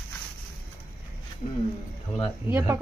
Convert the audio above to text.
थोड़ा ये।